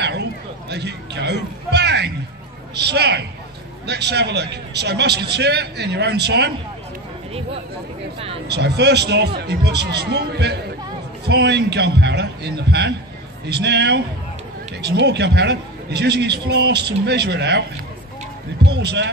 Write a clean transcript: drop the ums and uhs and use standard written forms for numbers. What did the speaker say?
Barrel, make it go bang. So, let's have a look. So, musketeer, in your own time. So first off, he puts a small bit of fine gunpowder in the pan. He's now getting some more gunpowder. He's using his flask to measure it out. He pours that.